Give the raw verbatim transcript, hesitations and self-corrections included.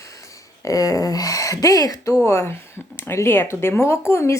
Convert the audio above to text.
Е, Дехто лє туди молоко.